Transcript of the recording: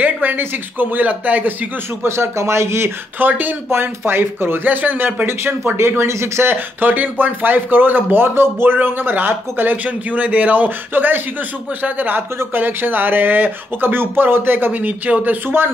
Day 26 को मुझे लगता है कि secret superstar कमाएगी 13.5 crore. Yes friends, मेरा prediction for day 26 है 13.5 करोड़। अब बहुत लोग बोल रहे होंगे मैं रात को कलेक्शन क्यों नहीं दे रहा हूं, तो guys secret superstar के रात को जो कलेक्शन आ रहे हैं वो कभी ऊपर होते हैं कभी नीचे होते हैं। सुबह